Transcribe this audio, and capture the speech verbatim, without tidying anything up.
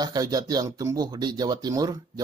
Kayu jati yang tumbuh di Jawa Timur.